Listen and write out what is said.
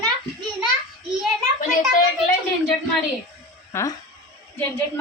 पण याचं एक लय झंझट मारी आहे. हा. झंझट.